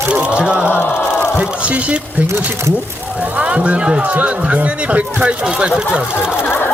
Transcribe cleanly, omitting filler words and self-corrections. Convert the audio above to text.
제가 한 170, 169 정도 했는데 지금 뭐 당연히 185까지 클 줄 알았어요.